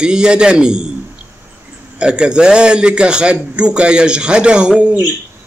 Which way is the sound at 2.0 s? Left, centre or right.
Centre.